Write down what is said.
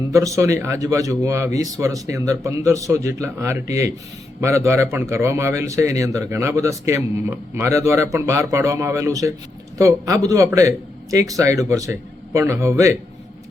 1500ની આજુબાજુ હું આ 20 વર્ષની અંદર 1500 જેટલા આરટીઆઈ મારા દ્વારા પણ કરવામાં આવેલ છે. એની અંદર ઘણા બધા સ્કેમ મારા દ્વારા પણ બહાર પાડવામાં આવેલું છે. તો આ બધું આપણે એક સાઈડ ઉપર છે, પણ હવે